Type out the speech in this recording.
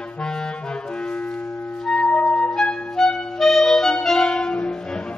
(no speech)